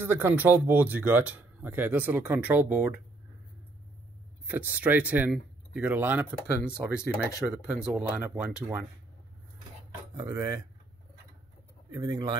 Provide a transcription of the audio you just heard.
These are the control boards you got. Okay, this little control board fits straight in. You got to line up the pins. Obviously, make sure the pins all line up one to one. Over there, everything lines.